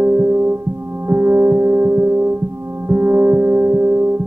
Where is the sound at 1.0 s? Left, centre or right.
Right.